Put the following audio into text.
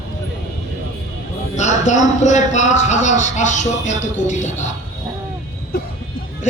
তার দাম প্রায় 5700 এত কোটি টাকা।